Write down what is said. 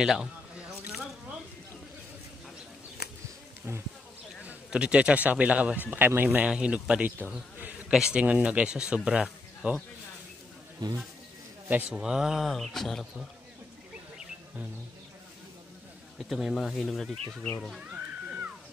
Nila oh. Ito dito sa kabila ka, baka may hinog pa dito. Guys, tingnan na guys, oh, sobra. Oh. Guys, wow, sarap oh. Ano? Ito may mga hinog na dito siguro.